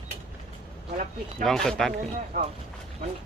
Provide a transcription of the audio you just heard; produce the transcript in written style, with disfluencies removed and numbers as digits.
เวลาปิด ลองสตาร์ทขึ้น มัน